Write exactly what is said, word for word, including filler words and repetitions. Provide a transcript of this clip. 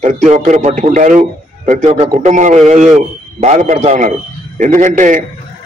ప్రతి ఒక్కరు పట్టుకుంటారు. ప్రతి ఒక్క కుటుంబంలో ఈరోజు బాధపడతా ఉన్నారు. ఎందుకంటే.